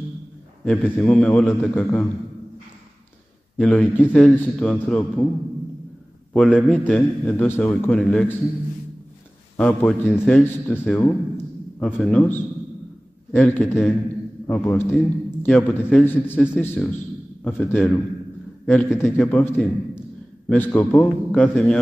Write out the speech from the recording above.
Επιθυμούμε όλα τα κακά. Η λογική θέληση του ανθρώπου πολεμείται, εντός εισαγωγικών η λέξη, από την θέληση του Θεού αφενός, έλκεται από αυτήν, και από τη θέληση της αισθήσεως αφετέρου, έλκεται και από αυτήν, με σκοπό κάθε μια.